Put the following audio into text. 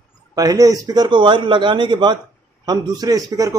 पहले स्पीकर को वायर लगाने के बाद हम दूसरे स्पीकर को।